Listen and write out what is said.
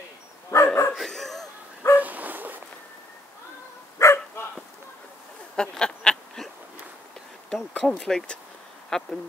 Dog conflict happened.